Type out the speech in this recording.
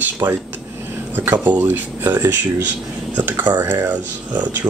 Despite a couple of issues that the car has, it's